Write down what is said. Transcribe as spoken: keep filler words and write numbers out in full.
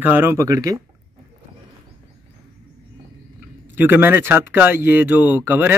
दिखा रहा हूँ पकड़ के, क्योंकि मैंने छत का ये जो कवर है।